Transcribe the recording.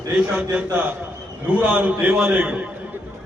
ದೇಶಾದ್ಯಂತ ನೂರಾರು ದೇವಾಲಯಗಳು.